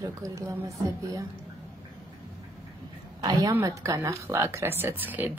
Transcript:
როგორი ლამაზებია. აი ამათგან ახლა აქ რასაც.